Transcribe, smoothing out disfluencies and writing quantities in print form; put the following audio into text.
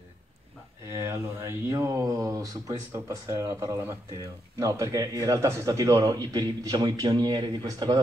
Allora, io su questo passerei la parola a Matteo. No, perché in realtà sono stati loro diciamo, i pionieri di questa cosa.